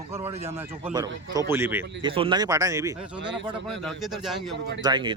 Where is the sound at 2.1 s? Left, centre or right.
Right.